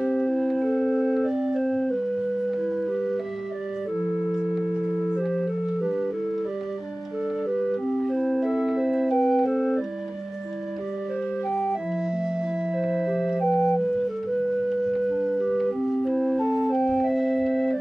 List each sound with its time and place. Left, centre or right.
0.0 s organ: centre
1.6 s music: centre
7.5 s music: centre
12.7 s music: centre
13.5 s music: centre
14.9 s music: centre
16.4 s music: centre
16.7 s organ: centre